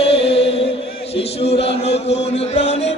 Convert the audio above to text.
শিশুরা নতুন প্রাণে।